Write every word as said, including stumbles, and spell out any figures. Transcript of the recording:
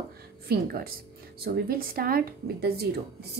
fingers. So we will start with the zero. This